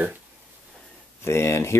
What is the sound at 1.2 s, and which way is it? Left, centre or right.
Speech, left.